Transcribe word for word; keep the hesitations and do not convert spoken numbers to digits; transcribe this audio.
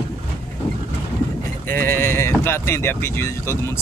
É, para atender a pedido de todo mundo.